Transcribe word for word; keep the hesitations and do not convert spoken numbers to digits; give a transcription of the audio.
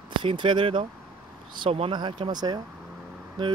Fint väder idag. Sommaren är här kan man säga. Nu.